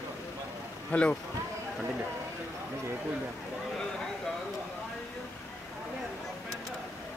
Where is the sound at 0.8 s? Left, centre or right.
Centre.